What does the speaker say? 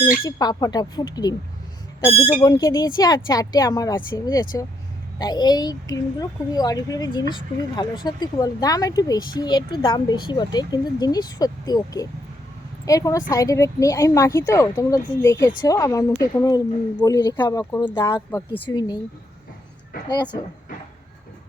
কিনেছি পাফাটা food cream. তা দুটো বোনকে দিয়েছি আর চারটে আমার আছে, বুঝেছো? তা এই ক্রিমগুলো খুবই অরিফ্লেমের জিনিস, খুবই ভালো, সত্যি খুব ভালো। দাম একটু বেশি, একটু দাম বেশি বটে, কিন্তু জিনিস সত্যি ওকে, এর কোনো সাইড এফেক্ট নেই। আমি মাখি তো, তোমরা তো দেখেছো আমার মুখে কোনো বলি রেখা বা কোনো দাগ বা কিছুই নেই, ঠিক আছে?